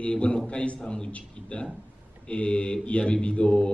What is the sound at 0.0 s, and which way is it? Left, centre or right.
Speech, left.